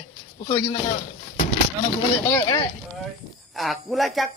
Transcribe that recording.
Usah lagi nak, anu, balik, balik, balik. Aku lah cak.